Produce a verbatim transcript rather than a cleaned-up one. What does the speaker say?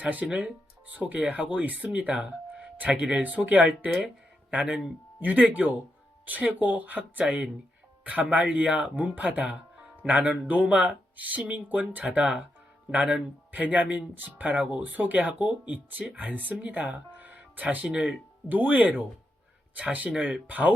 자신을 소개하고 있습니다. 자기를 소개할 때 나는 유대교 최고 학자인 가말리엘 문파다. 나는 로마 시민권자다. 나는 베냐민 지파라고 소개하고 있지 않습니다. 자신을 노예로, 자신을 바울